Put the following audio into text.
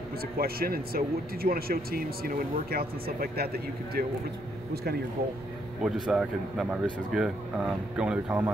Was a question. And so what did you want to show teams, in workouts and stuff like that that you could do? What was kind of your goal? Well, just that my wrist is good. Going to the combine.